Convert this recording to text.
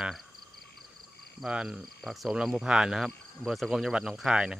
บ้านผักสมลำพูพานนะครับอำเภอสังคมจังหวัดหนองคายนะ